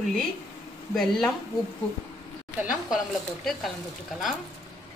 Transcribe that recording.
புள்ளி, வெல்லம், உப்பு இதெல்லாம் குழம்புல போட்டு கலந்து விட்டுக்கலாம்.